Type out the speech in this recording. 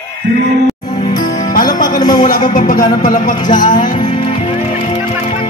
Palakpakan naman, wala bang pampaganang palakpak dyan?